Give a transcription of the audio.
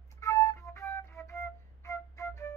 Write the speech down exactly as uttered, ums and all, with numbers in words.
(no speech)